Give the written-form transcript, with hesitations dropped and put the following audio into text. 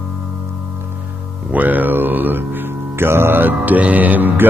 Well, goddamn.